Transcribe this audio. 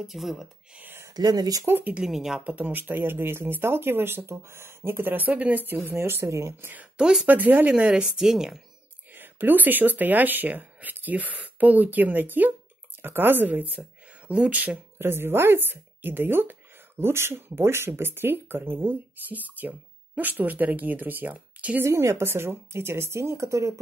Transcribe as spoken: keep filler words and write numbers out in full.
Вывод. Для новичков и для меня, потому что, я же говорю, если не сталкиваешься, то некоторые особенности узнаешь со временем. То есть подвяленное растение, плюс еще стоящее в, в полутемноте, оказывается, лучше развивается и дает лучше, больше, быстрее корневую систему. Ну что ж, дорогие друзья, через время я посажу эти растения, которые